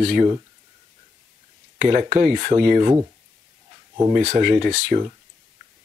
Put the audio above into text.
Yeux, quel accueil feriez-vous au messager des cieux?